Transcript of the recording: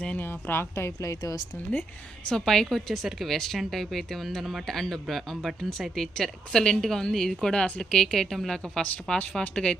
Design frock టైప్లో అయితే వస్తుంది. సో పైకి వచ్చేసరికి వెస్ట్రన్ టైప్ అయితే ఉందన్నమాట. అండ్ బటన్స్ అయితే ఇచ్చారు. ఎక్సలెంట్గా ఉంది. ఇది కూడా అసలు కేక్ ఐటమ్ లాగా ఫాస్ట్గా అయితే.